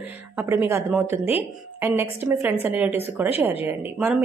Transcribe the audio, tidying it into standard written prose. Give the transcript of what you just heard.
అప్పుడు మీకు అర్థమవుతుంది. And next me friends and relatives కూడా షేర్ చేయండి. మనం.